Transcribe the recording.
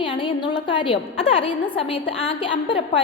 എന്നുള്ള കാര്യം. അതറിയുന്ന സമയത്ത് ആകെ അമ്പരപ്പായി.